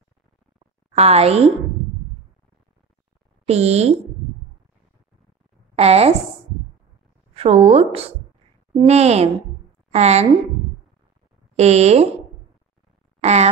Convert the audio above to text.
I T S fruits name. N A M.